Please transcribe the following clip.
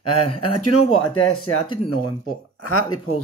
And do you know what? I dare say I didn't know him, but Hartlepool.